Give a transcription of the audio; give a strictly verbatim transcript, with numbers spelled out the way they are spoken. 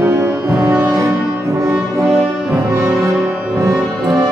(no speech)